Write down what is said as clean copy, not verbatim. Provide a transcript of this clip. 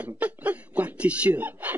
꽉티슈.